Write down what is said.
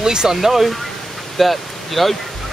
At least I know that, you know,